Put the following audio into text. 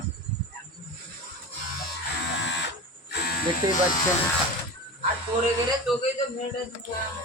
দেখতেই পাচ্ছেন। আর পরে গেলে তোকেই তো।